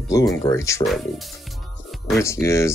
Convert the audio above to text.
Blue and Gray Trail Loop, which is